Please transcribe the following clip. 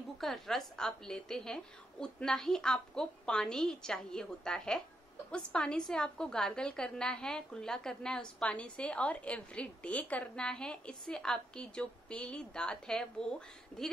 नींबू का रस आप लेते हैं उतना ही आपको पानी चाहिए होता है। तो उस पानी से आपको गार्गल करना है, कुल्ला करना है उस पानी से, और एवरी डे करना है। इससे आपकी जो पीली दांत है वो धीरे